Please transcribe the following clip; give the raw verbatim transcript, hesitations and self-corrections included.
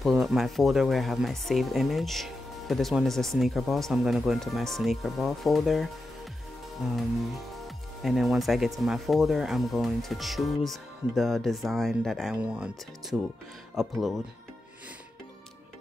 Pull up my folder where I have my saved image. For this one is a sneaker ball, so I'm gonna go into my sneaker ball folder. Um, and then once I get to my folder, I'm going to choose the design that I want to upload.